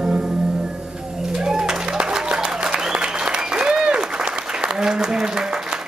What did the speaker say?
And the banjo.